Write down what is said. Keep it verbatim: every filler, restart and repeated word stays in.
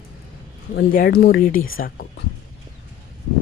ಒಂದು ಎರಡು ಮೂರು ಇಡಿ ಸಾಕು.